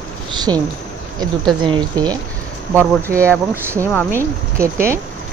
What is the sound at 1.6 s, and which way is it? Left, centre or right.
Speech, centre.